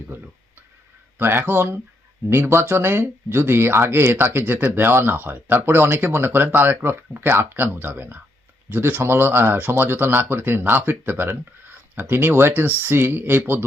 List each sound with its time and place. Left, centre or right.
0.1 s speech: right